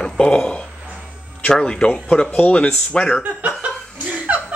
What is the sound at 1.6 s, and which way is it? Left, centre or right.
Speech, left.